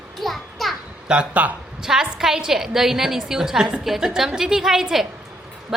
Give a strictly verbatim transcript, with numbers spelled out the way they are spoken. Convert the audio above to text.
તાતા. છાસ ખાય છે. દહીંને નિસ્યુ છાસ કહે છે. ચમચીથી ખાય છે.